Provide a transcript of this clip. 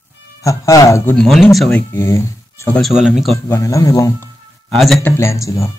হা, good morning সবাইকে। সকাল সকাল আমি কফি বানালাম এবং আজ একটা প্ল্যান ছিল।